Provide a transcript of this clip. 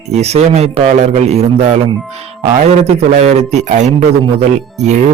இசையமைப்பாளர்கள் இருந்தாலும் 1950 முதல்